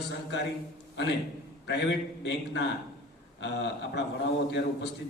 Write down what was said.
સહકારી અને પ્રાઇવેટ બેંકના આપણા વડાઓ અત્યારે ઉપસ્થિત.